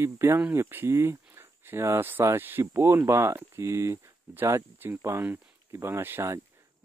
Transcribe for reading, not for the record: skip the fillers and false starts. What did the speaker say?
Biang ya phi sa shibun ba ki jaj jingpang ki banga sha.